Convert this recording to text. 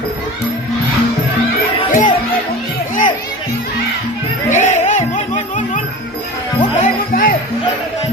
หมุน หมุน หมุน หมุน หมุนไป หมุนไป